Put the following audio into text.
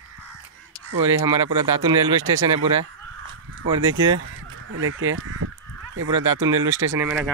और ये हमारा पूरा दातुन रेलवे स्टेशन है पूरा। और देखिए देखिए ये पूरा दातुन रेलवे स्टेशन है मेरा गाँव।